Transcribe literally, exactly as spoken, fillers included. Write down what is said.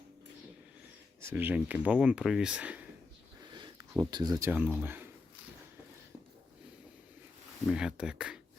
Свіженький балон привіз. Хлопці затягнули. Мегатек.